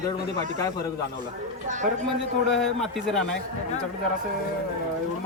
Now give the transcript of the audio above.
मध्ये फाटी काय फरक जाणवला? फरक म्हणजे थोडं हे मातीचं रान आहे आमच्याकडे जरासं एवढं.